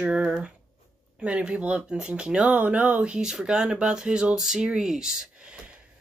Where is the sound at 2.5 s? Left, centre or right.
Right.